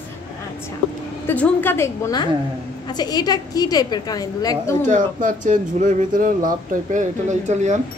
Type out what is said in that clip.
আচ্ছা, তো ঝুমকা দেখবো না? হ্যাঁ। আচ্ছা, এটা কি টাইপের কানের দুল? একদম এটা আপনার চেন ঝুলের ভিতরে লাভ টাইপের, এটা হলো ইটালিয়ান।